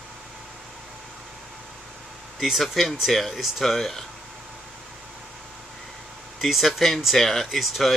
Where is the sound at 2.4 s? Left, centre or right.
Centre.